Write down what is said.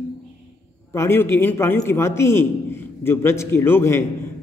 इन प्राणियों की भांति ही जो ब्रज के लोग हैं।